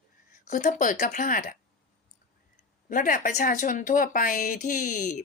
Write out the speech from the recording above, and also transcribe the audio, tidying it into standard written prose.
คือถ้าเปิดก็พลาดอะ ระดับประชาชนทั่วไปที่